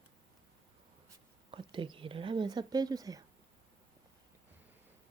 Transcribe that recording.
겉뜨기를 하면서 빼주세요.